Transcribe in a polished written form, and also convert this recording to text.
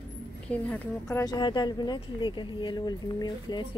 كاين هاد المقراج هذا البنات اللي قال هي الولد 130.